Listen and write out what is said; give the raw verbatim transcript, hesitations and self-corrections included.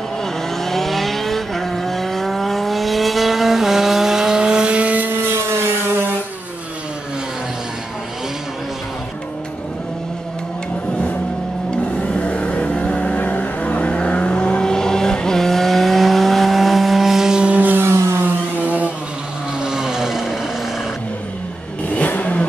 (no speech)